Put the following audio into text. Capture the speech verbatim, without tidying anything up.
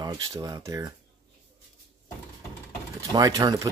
Dog's still out there. It's my turn to put